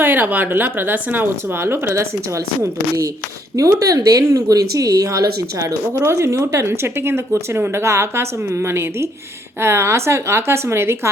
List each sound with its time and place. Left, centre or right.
0.0 s speech: right
3.5 s a woman's voice: right